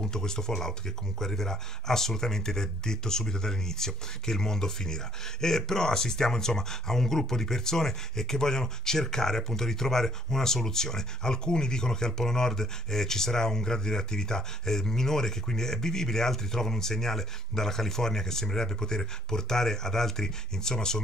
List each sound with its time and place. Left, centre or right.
0.0 s speech: centre